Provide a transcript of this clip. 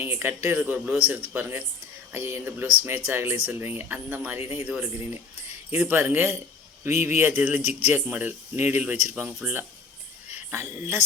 நீங்கள் கட்டுறதுக்கு ஒரு ப்ளவுஸ் எடுத்து பாருங்கள், ஐயோ இந்த ப்ளவுஸ் மேட்ச் ஆகலை சொல்லுவீங்க. அந்த மாதிரி தான் இது ஒரு க்ரீனு. இது பாருங்கள், விவிஆர் இதில் zig jack model needle வச்சுருப்பாங்க ஃபுல்லாக நல்லா.